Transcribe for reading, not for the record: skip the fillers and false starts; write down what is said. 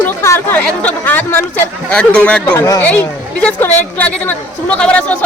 খাওয়ার খাওয়ার একটা ভাত মানুষের একদম, একদম। এই বিশেষ করে একটু আগে যেন শুকনো খাবার আসলে।